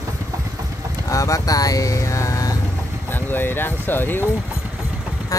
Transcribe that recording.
Bác Tài là người đang sở hữu.